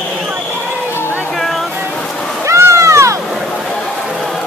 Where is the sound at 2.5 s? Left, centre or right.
Right.